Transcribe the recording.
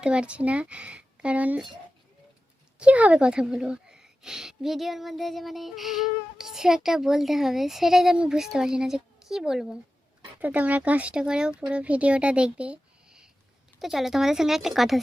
পারছি না, কারণ কীভাবে কথা বলবো ভিডিওর মধ্যে যে মানে কিছু একটা বলতে হবে, সেটাই তো আমি বুঝতে পারছি না যে কী বলবো। তো তোমরা কষ্ট করেও পুরো ভিডিওটা দেখবে। তো চলো তোমাদের সঙ্গে একটা কথা।